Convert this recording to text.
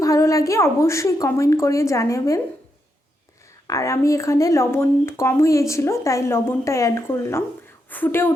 ভালো লাগে অবশ্যই কমেন্ট করে জানাবেন। আর আমি এখানে লবণ কম হয়েছিল, তাই লবণটা অ্যাড করলাম। ফুটে।